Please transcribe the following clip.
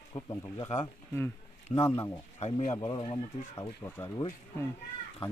Khub tongthokjakha. Nan nango. Saimaya borok rokno mutwi sawi prochar rwi.